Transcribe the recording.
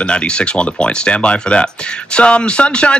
96.1 The Point. Stand by for that. Some sunshine.